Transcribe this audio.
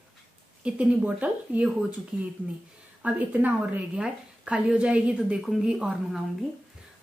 इतनी बोतल ये हो चुकी है इतनी, अब इतना और रह गया है, खाली हो जाएगी तो देखूंगी और मंगाऊंगी।